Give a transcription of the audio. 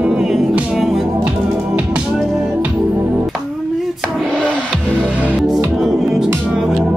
Going through my head. Something's going.